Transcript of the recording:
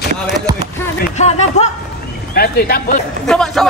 Ha, nampak? Tak apa. Sabar, sabar.